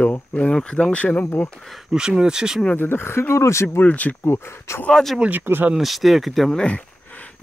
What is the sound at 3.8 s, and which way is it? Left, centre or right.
Speech, left.